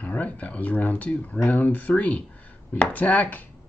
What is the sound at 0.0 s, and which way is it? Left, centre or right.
Speech, left.